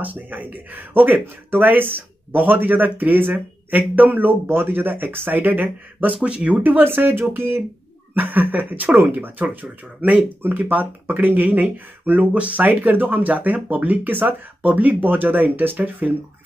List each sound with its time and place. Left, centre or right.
0.0 s speech: right
3.3 s speech: right
6.2 s speech: right
6.6 s speech: right
8.1 s speech: right